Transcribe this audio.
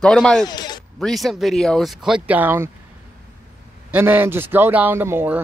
Go to my recent videos, click down, and then just go down to more.